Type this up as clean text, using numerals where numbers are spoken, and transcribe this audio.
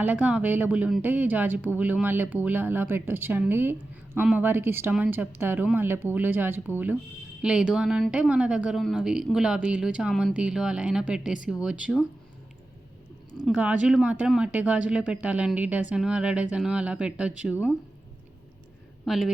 అలాగా అవైలబుల్ ఉంటే జాజి పువ్వులు, మల్లె పువ్వులు అలా పెట్టొచ్చండి. అమ్మవారికి ఇష్టం అని చెప్తారు మల్లె పువ్వులు, జాజి పువ్వులు. లేదు అని అంటే మన దగ్గర ఉన్నవి గులాబీలు, చామంతిలు అలా అయినా పెట్టేసి ఇవ్వచ్చు. గాజులు మాత్రం మట్టి గాజులే పెట్టాలండి. డజను, అర డజను అలా పెట్టొచ్చు. వాళ్ళు.